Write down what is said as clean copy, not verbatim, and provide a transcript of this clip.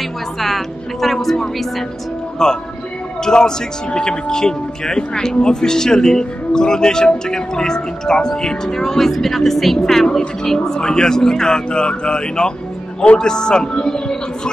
I thought it was more recent. No. 2006 he became a king, okay? Right. Officially, coronation taken place in 2008. They're always been of the same family, the kings. Oh yes, the oldest son, the first.